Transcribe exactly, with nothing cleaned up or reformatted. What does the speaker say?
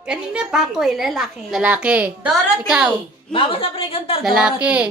Kanina pa ako eh, lalaki. Lalaki. Dorothy. Ikaw. Bawas sa preguntar. Lalaki.